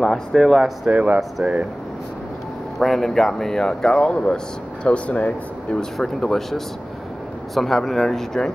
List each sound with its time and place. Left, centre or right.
0.0 s speech: centre
0.4 s speech: centre
0.8 s speech: right
2.8 s speech: centre; by 5.8 s left
5.9 s speech: centre